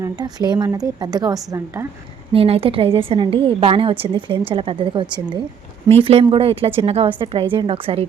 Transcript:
Flame అన్నది పెద్దగా వస్తుందంట. నేనైతే ట్రై చేశానండి, బాగానే వచ్చింది. ఫ్లేమ్ చాలా పెద్దదిగా వచ్చింది. మీ ఫ్లేమ్ కూడా ఇట్లా చిన్నగా వస్తే ట్రై చేయండి ఒకసారి.